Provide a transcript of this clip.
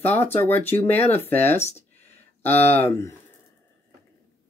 Thoughts are what you manifest.